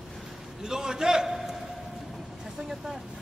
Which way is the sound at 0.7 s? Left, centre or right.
Right.